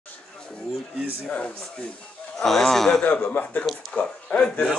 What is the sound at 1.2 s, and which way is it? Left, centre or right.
Speech, left.